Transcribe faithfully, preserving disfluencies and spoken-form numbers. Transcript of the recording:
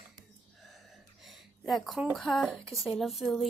Their conker, because they love the